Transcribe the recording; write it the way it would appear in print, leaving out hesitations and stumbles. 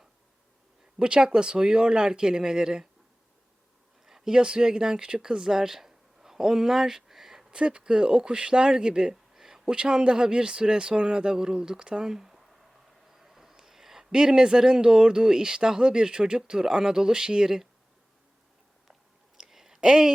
Bıçakla soyuyorlar kelimeleri. Ya suya giden küçük kızlar, onlar tıpkı o kuşlar gibi uçan daha bir süre sonra da vurulduktan. Bir mezarın doğurduğu iştahlı bir çocuktur Anadolu şiiri. Ey